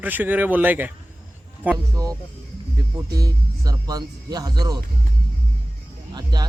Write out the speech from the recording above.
वगैरे बोललाय काय? Show deputy sarpanch हे हजर होते. त्या.